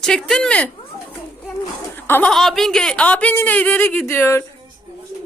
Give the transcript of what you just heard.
Çektin mi? Ama abin yine ileri gidiyor.